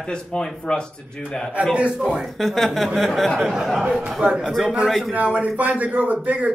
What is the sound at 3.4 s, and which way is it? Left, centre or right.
A man's voice, centre.